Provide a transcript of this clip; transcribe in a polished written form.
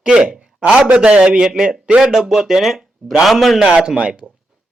કે આ બધા આવી એટલે તે ડબ્બો તેને બ્રાહ્મણના હાથમાં આપ્યો.